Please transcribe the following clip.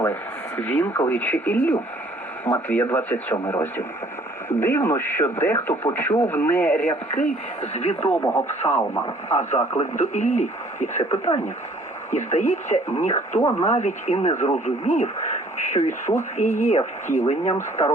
Він кличе Іллю. Матвія 27 розділ. Дивно, що дехто почув не рядки з відомого псалма, а заклик до Іллі. І це питання. І, здається, ніхто навіть і не зрозумів, що Ісус і є втіленням.